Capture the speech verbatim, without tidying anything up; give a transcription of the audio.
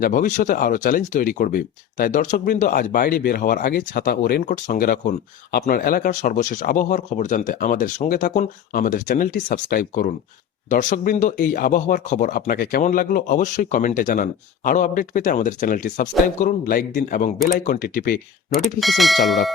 যা ভবিষ্যতে আরও চ্যালেঞ্জ তৈরি করবে। তাই দর্শকবৃন্দ, আজ বাইরে বের হওয়ার আগে ছাতা ও রেনকোট সঙ্গে রাখুন। আপনার এলাকার সর্বশেষ আবহাওয়ার খবর জানতে আমাদের সঙ্গে থাকুন, আমাদের চ্যানেলটি সাবস্ক্রাইব করুন। দর্শকবৃন্দ, এই আবহাওয়ার খবর আপনাকে কেমন লাগলো অবশ্যই কমেন্টে জানান। আরও আপডেট পেতে আমাদের চ্যানেলটি সাবস্ক্রাইব করুন, লাইক দিন এবং বেল আইকনটি টিপে নোটিফিকেশন চালু রাখুন।